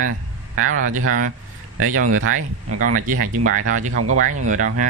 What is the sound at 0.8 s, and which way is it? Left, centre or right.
Speech, right.